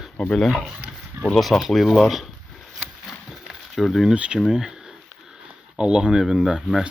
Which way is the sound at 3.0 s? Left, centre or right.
Centre.